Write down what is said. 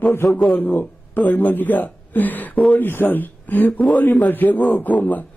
Στον κόσμο, πραγματικά, όλοι σας, όλοι μας, εγώ ακόμα.